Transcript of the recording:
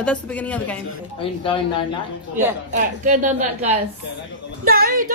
That's the beginning of the game. Are you going night night? Yeah. Alright, go night night, guys. No.